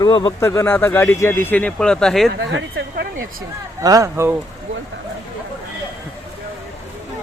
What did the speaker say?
सर्व भक्तगण आता गाडीच्या दिशेने पळत आहेत. हा हो.